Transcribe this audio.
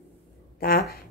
Tá?